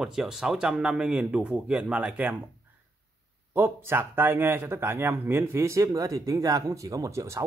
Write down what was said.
1.650.000 đủ phụ kiện mà lại kèm ốp sạc tai nghe cho tất cả anh em, miễn phí ship nữa thì tính ra cũng chỉ có 1,6 triệu.